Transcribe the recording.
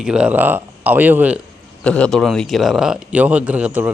இருக்கிறாரா, அவயோக கிரகத்துடன் இருக்கிறாரா, யோக கிரகத்துடன்.